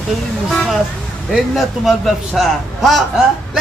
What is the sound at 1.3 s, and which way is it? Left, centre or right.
A man's voice, centre.